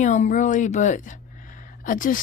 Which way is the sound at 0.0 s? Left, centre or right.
Left.